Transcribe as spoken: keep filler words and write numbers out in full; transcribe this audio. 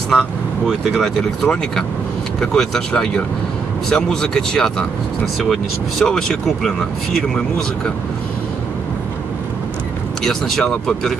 Сна будет играть электроника, какой-то шлягер. Вся музыка чья-то на сегодняшний. Все вообще куплено. Фильмы, музыка. Я сначала попер...